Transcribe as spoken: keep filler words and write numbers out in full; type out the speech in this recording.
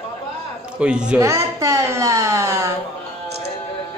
Oh iya. Latala.